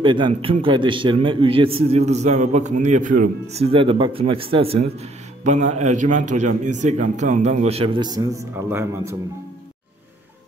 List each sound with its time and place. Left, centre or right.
0.0 s a man's voice: centre